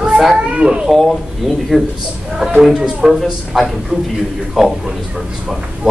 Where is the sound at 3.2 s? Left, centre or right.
Centre.